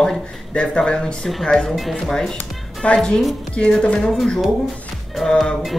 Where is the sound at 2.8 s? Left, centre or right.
Left.